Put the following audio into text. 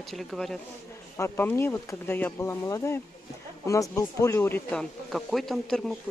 Говорят, а по мне, вот когда я была молодая, у нас был полиуретан. Какой там термопыль?